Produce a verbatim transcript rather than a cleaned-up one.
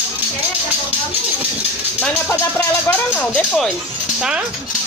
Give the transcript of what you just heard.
Mas não é pra dar pra ela agora não, depois, tá?